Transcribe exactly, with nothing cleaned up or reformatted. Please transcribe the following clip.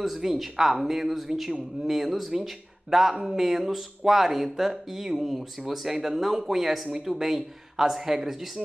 vinte a menos vinte e um menos vinte dá menos quarenta e um. Se você ainda não conhece muito bem as regras de